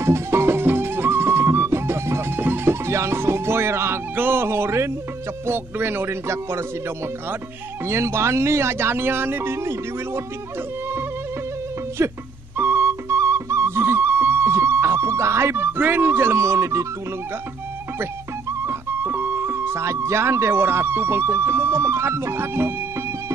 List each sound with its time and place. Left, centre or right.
0.0 s music: right
5.5 s speech: right
7.8 s speech: right
12.0 s speech: right
12.5 s music: right
18.7 s speech: right